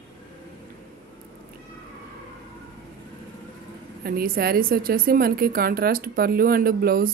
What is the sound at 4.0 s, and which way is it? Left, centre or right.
A woman's voice, right.